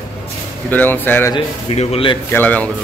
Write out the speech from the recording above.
ভিতরে এখন স্যার আছে, ভিডিও করলে কেলাবে আমাকে।